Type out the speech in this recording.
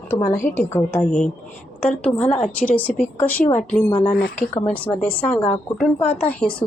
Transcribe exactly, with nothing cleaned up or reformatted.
तुम्हाला हे टिकवता येईल. तर तुम्हाला आजची रेसिपी कशी वाटली मला नक्की कमेंट्समध्ये सांगा. कुठून पाहता हे.